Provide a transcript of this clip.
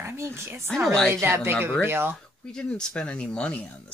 I mean, it's not really that big of a deal. We didn't spend any money on the